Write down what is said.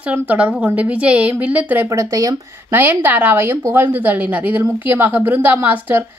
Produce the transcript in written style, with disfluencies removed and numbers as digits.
தொடர்பு கொண்டு விஜயையும் வில்லு திரைப்படத்தையும் நயன்தாராவையும் புகழ்ந்து தள்ளினர். இதில் முக்கியமாக பிருந்தா மாஸ்டர்.